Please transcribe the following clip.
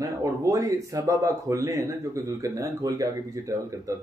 और वो वाली सबबा खोलने हैं ना, जो कि जुल्करनैन खोल के आगे पीछे ट्रैवल करता था।